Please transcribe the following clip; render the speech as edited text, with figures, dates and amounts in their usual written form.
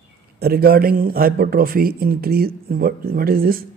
Regarding hypertrophy increase, what is this?